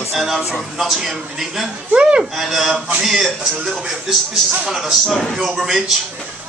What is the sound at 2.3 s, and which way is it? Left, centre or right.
Speech, centre.